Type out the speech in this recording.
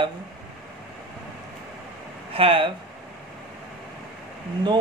Have no.